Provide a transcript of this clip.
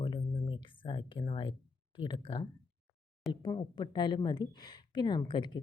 ഒന്ന് മിക്സാക്കി ഒന്ന് വഴറ്റിയെടുക്കാം. അല്പം ഉപ്പിട്ടാലും മതി. പിന്നെ നമുക്കതിലേക്ക്.